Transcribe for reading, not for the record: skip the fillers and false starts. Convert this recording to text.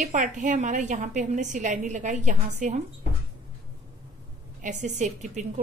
ये पार्ट है हमारा, यहाँ पे हमने सिलाई नहीं लगाई, यहाँ से हम ऐसे सेफ्टी पिन को।